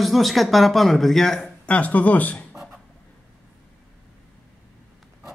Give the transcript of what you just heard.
Ας δώσει κάτι παραπάνω, ρε παιδιά, ας το δώσει.